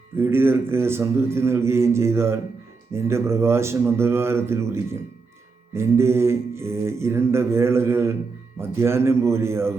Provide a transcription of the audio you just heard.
പീഡിതർക്ക് സംതൃപ്തി നൽകുകയും ചെയ്താൽ നിന്റെ പ്രകാശം അന്ധകാരത്തിൽ ഉദിക്കും. നിന്റെ ഇരുണ്ട വേളകൾ മധ്യാഹ്നം പോലെയാകും.